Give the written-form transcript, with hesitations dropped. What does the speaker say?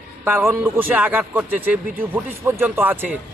তার অন্ডকোষে আঘাত করছে, সেই ভিডিও ফুটেজ পর্যন্ত আছে।